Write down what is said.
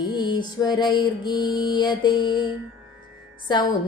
ഈശ്വരൈർഗീയത്തെ.